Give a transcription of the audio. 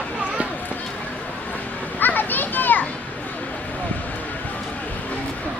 あ、できたよ。